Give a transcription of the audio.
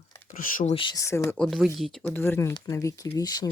Прошу вищі сили, одведіть, одверніть на віки вічні.